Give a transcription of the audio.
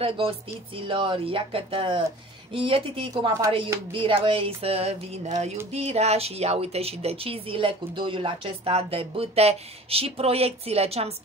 Îndrăgostiților, iată, ietiti cum apare iubirea, băi, să vină iubirea și ia uite și deciziile cu doiul acesta de bâte și proiecțiile ce am spus.